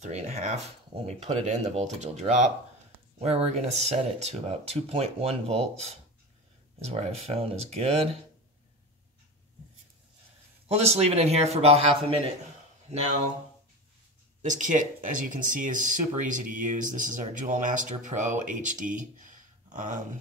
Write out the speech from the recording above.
3.5. When we put it in, the voltage will drop. Where we're gonna set it to about 2.1 volts is where I found is good. We'll just leave it in here for about half a minute. Now, this kit, as you can see, is super easy to use. This is our JouleMaster Pro HD.